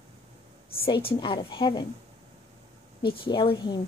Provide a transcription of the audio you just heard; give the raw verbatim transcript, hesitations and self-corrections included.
Satan out of heaven. Michaelohim.